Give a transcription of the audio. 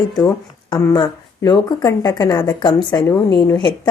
ಅಮ್ಮ, ಲೋಕಕಂಟಕನಾದ ಕಂಸನು ನೀನು ಹೆತ್ತ.